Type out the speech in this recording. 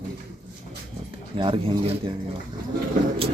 But ಯಾರಿಗೆ ಹೆಂಗೆ ಅಂತ ಹೇಳಿ.